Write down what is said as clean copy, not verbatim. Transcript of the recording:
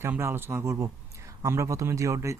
আমরা আলোচনা করব। আমরা প্রথমে যে